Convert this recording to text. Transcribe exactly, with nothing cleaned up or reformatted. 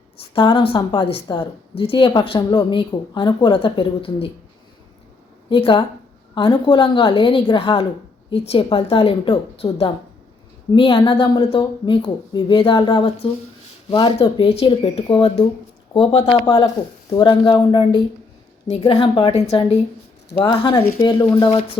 స్థానం సంపాదిస్తారు. ద్వితీయ పక్షంలో మీకు అనుకూలత పెరుగుతుంది. ఇక అనుకూలంగా లేని గ్రహాలు ఇచ్చే ఫలితాలేమిటో చూద్దాం. మీ అన్నదమ్ములతో మీకు విభేదాలు రావచ్చు. వారితో పేచీలు పెట్టుకోవద్దు. కోపతాపాలకు దూరంగా ఉండండి. నిగ్రహం పాటించండి. వాహన రిపేర్లు ఉండవచ్చు.